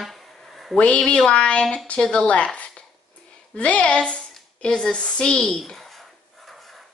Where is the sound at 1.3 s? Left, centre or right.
Left.